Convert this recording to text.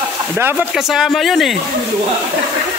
Dapat kasama yun eh.